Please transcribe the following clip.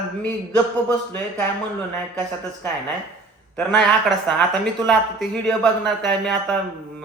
मी गप्प बसलोय, काय म्हणलो नाही, कशातच काय नाही. तर नाही आकडा सांग आता. मी तुला आता ते व्हिडिओ बघणार काय मी आता.